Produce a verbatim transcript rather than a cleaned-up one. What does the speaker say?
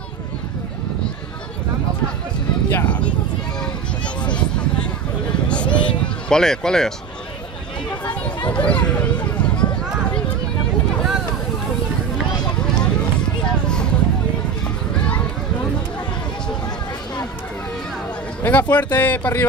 Ya. ¿Cuál es? ¿Cuál es? Venga fuerte, para arriba.